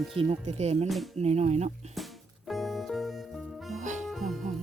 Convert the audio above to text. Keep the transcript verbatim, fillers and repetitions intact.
ขี้นกแต่ๆมันเล็กน้อยๆเนาะ โอ้ยฮ้อนฮ้อน.